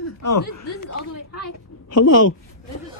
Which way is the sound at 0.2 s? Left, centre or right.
Left.